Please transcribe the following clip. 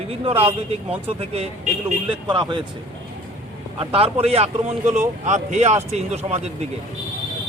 বিভিন্ন রাজনৈতিক মঞ্চ থেকে এগুলো উল্লেখ করা হয়েছে। আর তারপরে এই আক্রমণগুলো আর ধেয়ে আসছে হিন্দু সমাজের দিকে।